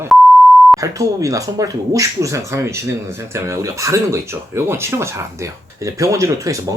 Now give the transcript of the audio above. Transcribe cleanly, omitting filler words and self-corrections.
발톱이나 손발톱이 59% 이상 감염이 진행되는 상태면 우리가 바르는 거 있죠. 요건 치료가 잘 안 돼요. 이제 병원 진료를 통해서.